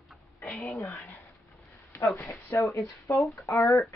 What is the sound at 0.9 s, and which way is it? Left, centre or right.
Speech, left.